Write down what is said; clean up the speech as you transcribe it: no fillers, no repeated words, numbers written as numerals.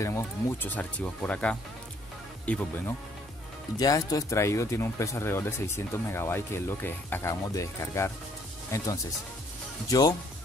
Tenemos muchos archivos por acá. Y pues bueno, ya esto extraído tiene un peso alrededor de 600 megabytes, que es lo que acabamos de descargar. Entonces, yo